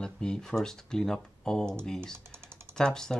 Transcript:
Let me first clean up all these tabs that